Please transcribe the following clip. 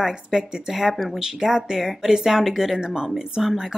I expected to happen when she got there, but it sounded good in the moment. So I'm like,